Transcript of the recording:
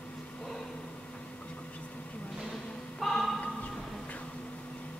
Ale jakoś go przestąpiłam i robiłam to pod rękawiczką tęczową.